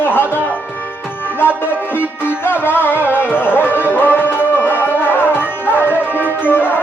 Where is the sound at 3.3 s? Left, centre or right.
Left.